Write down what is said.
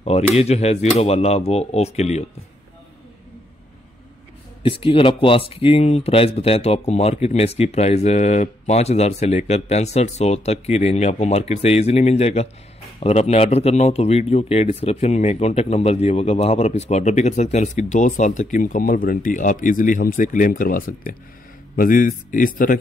और ये जो है ज़ीरो वाला वो ऑफ के लिए होता है। इसकी अगर आपको आस्किंग प्राइस बताएं तो आपको मार्केट में इसकी प्राइस 5000 से लेकर 6500 तक की रेंज में आपको मार्केट से इजीली मिल जाएगा। अगर आपने ऑर्डर करना हो तो वीडियो के डिस्क्रिप्शन में कॉन्टैक्ट नंबर दिया होगा, वहाँ पर आप इसको ऑर्डर भी कर सकते हैं और इसकी 2 साल तक की मुकम्मल वारंटी आप इजीली हमसे क्लेम करवा सकते हैं। मज़ीद इस तरह।